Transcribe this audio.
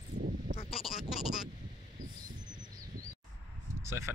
Oh, got it a bit there, got it a bit there. So for